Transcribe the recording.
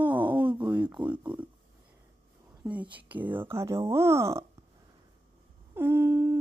어이구, 어이구, 어이구. 내 집게가 가려워.